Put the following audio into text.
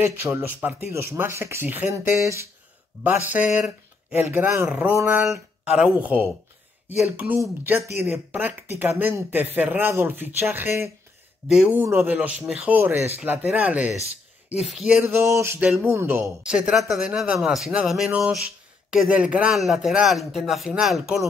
Hecho en los partidos más exigentes va a ser el gran Ronald Araujo. Y el club ya tiene prácticamente cerrado el fichaje de uno de los mejores laterales izquierdos del mundo. Se trata de nada más y nada menos que del gran lateral internacional colombiano.